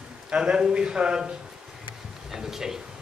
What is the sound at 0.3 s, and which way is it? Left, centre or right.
A man's voice, right.